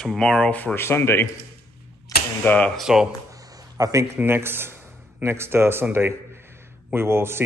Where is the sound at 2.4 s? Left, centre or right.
Left.